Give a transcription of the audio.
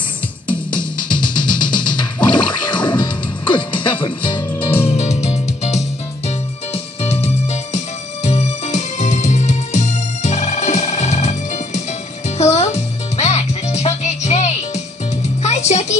Good heavens! Hello? Max, it's Chuck E. Cheese. Hi, Chucky.